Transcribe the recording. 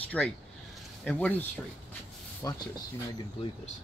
Straight. And what is straight? Watch this. You're not going to believe this.